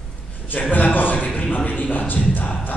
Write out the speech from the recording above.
Cioè quella cosa che prima veniva accettata.